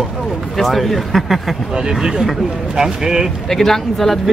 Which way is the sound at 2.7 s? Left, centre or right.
Right.